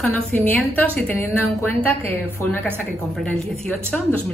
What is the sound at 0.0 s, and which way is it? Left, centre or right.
A woman's voice, centre.